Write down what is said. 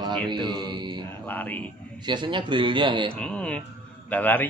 Gitu. Nah, lari. Biasanya gerilya ya. Nah, lari.